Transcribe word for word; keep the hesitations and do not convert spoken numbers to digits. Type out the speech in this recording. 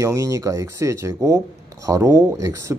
영이니까 x의 제곱 괄호 x.